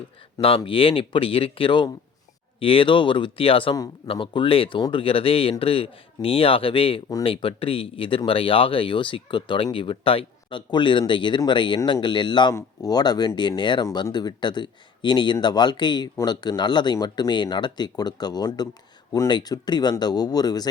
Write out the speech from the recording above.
நாம் ஏன் இப்படி இருக்கிறோம், ஏதோ ஒரு வித்தியாசம் நமக்குள்ளே தோன்றுகிறதே என்று நீயாகவே உன்னை பற்றி எதிர்மறையாக யோசிக்கத் தொடங்கிவிட்டாய். உனக்குள் இருந்த எதிர்மறை எண்ணங்கள் எல்லாம் ஓட வேண்டிய நேரம் வந்துவிட்டது. இனி இந்த வாழ்க்கை உனக்கு நல்லதை மட்டுமே நடத்தி கொடுக்க வேண்டும். உன்னை சுற்றி வந்த ஒவ்வொரு விஷய.